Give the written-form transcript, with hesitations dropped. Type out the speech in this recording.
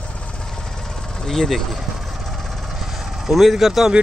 ये देखिए, उम्मीद करता हूँ।